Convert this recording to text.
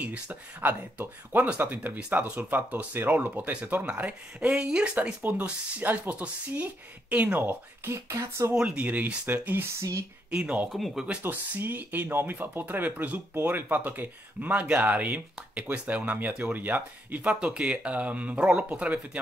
Hirst ha detto, quando è stato intervistato sul fatto se Rollo potesse tornare, e Hirst ha risposto sì e no. Che cazzo vuol dire Hirst? Il sì e no. Comunque questo sì e no potrebbe presupporre il fatto che magari, e questa è una mia teoria, il fatto che Rollo potrebbe effettivamente